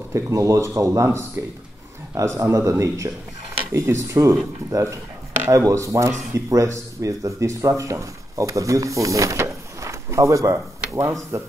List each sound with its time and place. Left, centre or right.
0.1 s speech: right